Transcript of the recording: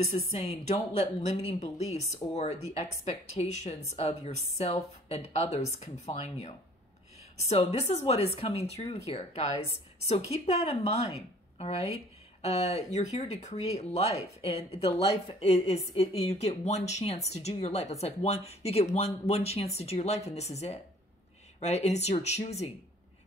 This is saying don't let limiting beliefs or the expectations of yourself and others confine you. So this is what is coming through here, guys. So keep that in mind, all right? You're here to create life, and the life is you get one chance to do your life. It's like you get one chance to do your life, and this is it, right? And it's your choosing.